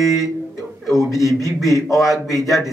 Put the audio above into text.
Ìbí gbé, ó wá gbé jáde.